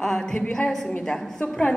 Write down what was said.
데뷔하였습니다. 소프라노.